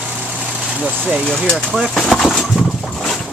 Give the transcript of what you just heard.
You'll see, you'll hear a click.